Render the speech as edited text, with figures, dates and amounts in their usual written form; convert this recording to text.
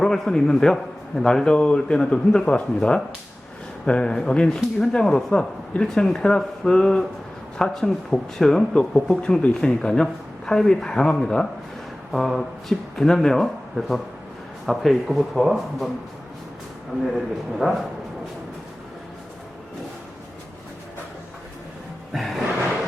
돌아갈 수는 있는데요. 날 더울 때는 좀 힘들 것 같습니다. 여긴 신규 현장으로서 1층 테라스, 4층 복층, 또 복복층도 있으니까요. 타입이 다양합니다. 집 괜찮네요. 그래서 앞에 입구부터 한번 안내해 드리겠습니다.